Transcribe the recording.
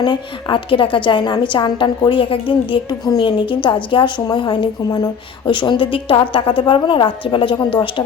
মানে আটকে রাখা যায় না। আমি চান টান করি এক একদিন দিয়ে একটু ঘুমিয়ে নিই, কিন্তু আজকে আর সময় হয়নি ঘুমানোর। ওই সন্ধ্যের দিকটা আর তাকাতে পারবো না। রাত্রিবেলা যখন 10টা।